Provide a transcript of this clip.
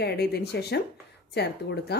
Add ചെയ്തതിന് ശേഷം ചേർത്ത് കൊടുക്കാം.